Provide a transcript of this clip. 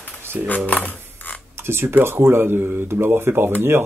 C'est super cool hein, de me l'avoir fait parvenir.